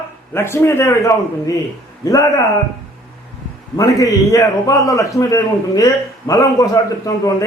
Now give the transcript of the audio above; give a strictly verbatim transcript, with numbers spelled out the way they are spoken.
లక్ష్మీదేవిగా ఉంటుంది. ఇలాగా మనకి ఈ రూపాల్లో లక్ష్మీదేవి ఉంటుంది. మళ్ళీ ఇంకోసారి చెప్తాను చూడండి.